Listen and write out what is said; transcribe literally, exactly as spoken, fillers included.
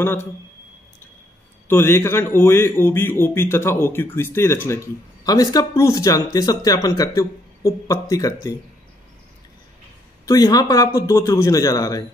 बना था। तो रेखाखंड O A, O B, O P तथा ओ क्यू खींचते ही रचना की। हम इसका प्रूफ जानते हैं, सत्यापन करते हैं, उपपत्ति करते हैं। तो यहां पर आपको दो त्रिभुज नजर आ रहे हैं।